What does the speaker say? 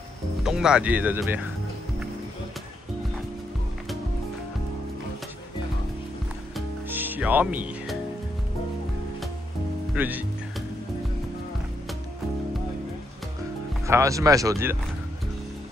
东大街也在这边。小米日记，好像是卖手机的。